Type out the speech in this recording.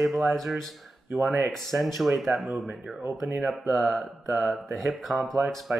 Stabilizers, you want to accentuate that movement. You're opening up the hip complex by